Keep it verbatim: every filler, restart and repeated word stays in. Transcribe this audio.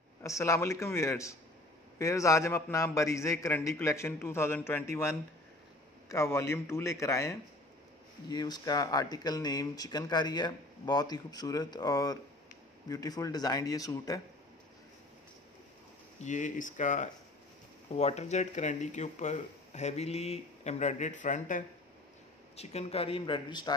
अस्सलाम वालेकुम viewers viewers आज हम अपना बरीज़े करंडी कलेक्शन दो हज़ार इक्कीस का वॉल्यूम टू लेकर आए हैं। ये उसका आर्टिकल नेम चिकनकारी है। बहुत ही खूबसूरत और ब्यूटीफुल डिज़ाइन ये सूट है। ये इसका वाटर जेट करंडी के ऊपर heavily embroidered front है, चिकनकारी एम्ब्रॉयडरी स्टाइल।